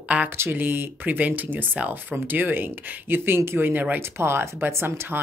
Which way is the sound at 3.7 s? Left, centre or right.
Right.